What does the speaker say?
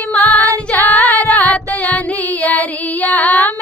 मान जा रात अनियरिया।